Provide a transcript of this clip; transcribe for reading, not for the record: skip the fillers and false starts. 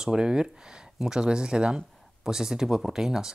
Sobrevivir, muchas veces le dan pues este tipo de proteínas.